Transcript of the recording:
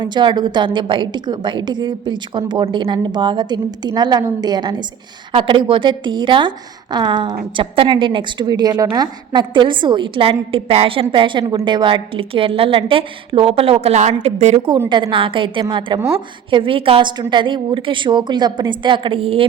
నుంచో అడుగుతుంది, బయటికి బయటికి పిలుచుకొని పోండి, నన్ను బాగా తినాలని ఉంది అని అనేసి. అక్కడికి పోతే తీరా చెప్తానండి నెక్స్ట్ వీడియోలోన. నాకు తెలుసు ఇట్లాంటి ప్యాషన్గా ఉండే వాటికి వెళ్ళాలంటే లోపల ఒకలాంటి బెరుకు ఉంటుంది. నాకైతే మాత్రము హెవీ కాస్ట్ ఉంటుంది, ఊరికే షోకులు తప్పనిస్తే అక్కడ.